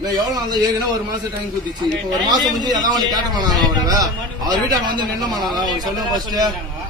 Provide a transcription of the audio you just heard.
எவ்வளவு நாள் ஏற்கனவே ஒரு மாசம் டைம் குத்திச்சு. இப்போ ஒரு மாசம் முடிஞ்சு ஏதாவது ஒண்ணு கேட்டோமா நாங்க? அவர் வீட்டாங்க வந்து நின்னோமா நாங்க? அவர் சொல்லுங்க ஃபர்ஸ்ட்.